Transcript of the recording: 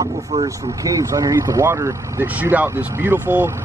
Aquifers from caves underneath the water that shoot out this beautiful